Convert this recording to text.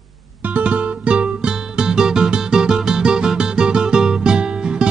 (no speech)